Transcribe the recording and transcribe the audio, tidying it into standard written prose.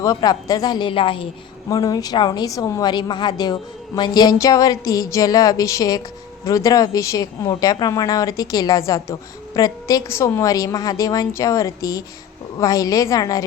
प्राप्त झालेलं आहे. म्हणून श्रावणी सोमवारी महादेव म्हणजे यांच्यावरती जल अभिषेक, रुद्र अभिषेक मोठ्या प्रमाणावरती केला जातो. प्रत्येक सोमवारी महादेवांच्यावरती वाहिले जाणारे.